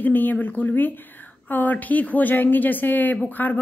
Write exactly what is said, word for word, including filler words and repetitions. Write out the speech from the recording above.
नहीं है बिल्कुल भी, और ठीक हो जाएंगी जैसे बुखार।